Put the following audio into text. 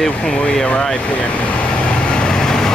When we arrive here.